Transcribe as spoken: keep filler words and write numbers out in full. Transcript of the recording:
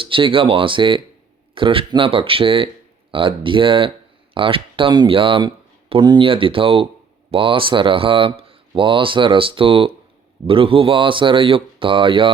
वृश्चिकमासे कृष्णपक्षे अद्य अष्टम्यां पुण्यतिथौ वासरः वासरस्तु भृगुवासरयुक्तायां।